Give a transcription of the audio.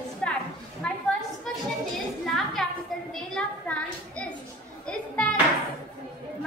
Start. My first question is, La capitale de la France is Paris.